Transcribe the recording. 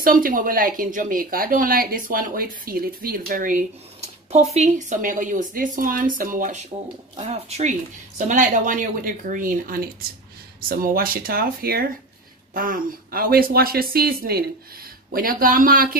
Something what we like in Jamaica. I don't like this one, how it feel. It feel very puffy. So I'm gonna use this one. So I wash. Oh, I have three. So I like that one here with the green on it. So I'm gonna wash it off here. Bam. Always wash your seasoning. When you go market,